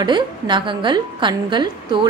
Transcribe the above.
நகங்கள், கண்கள், தோல்.